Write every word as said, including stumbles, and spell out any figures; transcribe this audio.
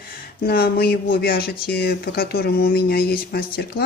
На моего вяжете, по которому у меня есть мастер-класс.